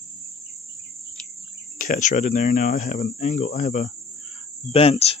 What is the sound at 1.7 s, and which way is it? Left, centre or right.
Speech, left.